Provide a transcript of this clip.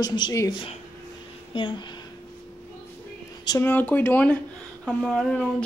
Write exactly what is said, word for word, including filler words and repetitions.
Christmas Eve. Yeah. So, man, like what you doing? I'm, uh, I don't know.